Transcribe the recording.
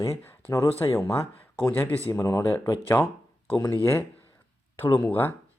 ရင်ကျွန်တော်တို့စက်ရုံမှာကုန်ကြမ်းပစ္စည်းမလုံလောက်တဲ့အတွက်ကြောင့်ကုမ္ပဏီရဲ့ထုတ်လုပ်မှုက